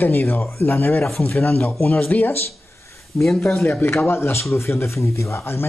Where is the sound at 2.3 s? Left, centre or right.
Left.